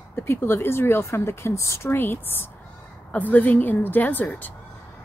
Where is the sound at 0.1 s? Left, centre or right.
Left.